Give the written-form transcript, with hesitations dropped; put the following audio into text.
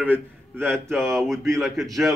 of it that would be like a gel.